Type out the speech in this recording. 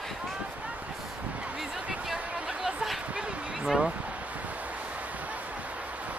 Видел, какие у Мирона глаза были? Не видел? Ну.